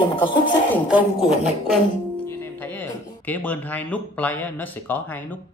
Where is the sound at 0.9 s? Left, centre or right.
Centre.